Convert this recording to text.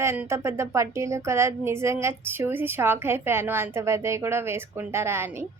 ఎంత పెద్ద పట్టీలు కదా, నిజంగా చూసి షాక్ అయిపోయాను, అంత పెద్దవి కూడా వేసుకుంటారా అని.